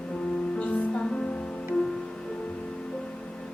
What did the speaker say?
있어.